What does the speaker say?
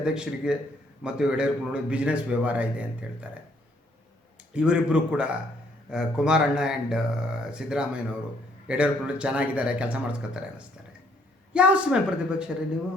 ಅಧ್ಯಕ್ಷರಿಗೆ ಮತ್ತು ಯಡಿಯೂರಪ್ಪನವರು ಬಿಸ್ನೆಸ್ ವ್ಯವಹಾರ ಇದೆ ಅಂತ ಹೇಳ್ತಾರೆ. ಇವರಿಬ್ಬರು ಕೂಡ ಕುಮಾರಣ್ಣ ಆ್ಯಂಡ್ ಸಿದ್ದರಾಮಯ್ಯನವರು ಯಡಿಯೂರಪ್ಪನವರು ಚೆನ್ನಾಗಿದ್ದಾರೆ, ಕೆಲಸ ಮಾಡಿಸ್ಕೊತಾರೆ ಅನ್ನಿಸ್ತಾರೆ. ಯಾವ ಸಮಯ ಪ್ರತಿಪಕ್ಷ ರೀ ನೀವು?